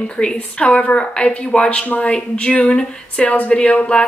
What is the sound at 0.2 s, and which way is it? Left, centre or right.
Speech, centre.